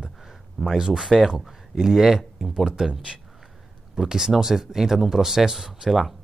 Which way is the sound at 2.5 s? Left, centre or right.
Right.